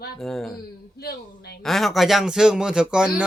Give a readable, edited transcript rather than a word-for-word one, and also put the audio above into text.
ว่าเรื่องไหน เฮาก็ยังเซิงเบิ่งซะก่อนเน